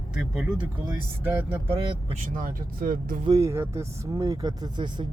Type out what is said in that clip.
Типу, люди, коли сідають наперед, починають оце двигати, смикати це.